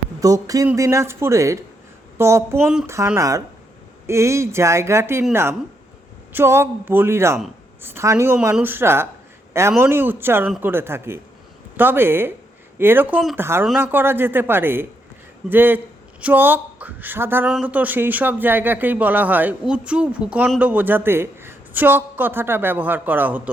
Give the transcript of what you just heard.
দক্ষিণ দিনাজপুরের তপন থানার এই জায়গাটির নাম চক বলিরাম। স্থানীয় মানুষরা এমনই উচ্চারণ করে থাকে। তবে এরকম ধারণা করা যেতে পারে যে চক সাধারণত সেই সব জায়গাকেই বলা হয়, উঁচু ভূখণ্ড বোঝাতে চক কথাটা ব্যবহার করা হতো।